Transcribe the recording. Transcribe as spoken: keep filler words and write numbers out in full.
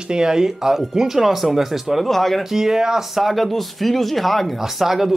Tem aí a, a continuação dessa história do Ragnar, que é a saga dos filhos de Ragnar, a saga dos